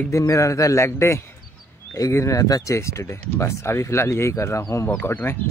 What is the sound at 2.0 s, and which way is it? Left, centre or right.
Speech, left.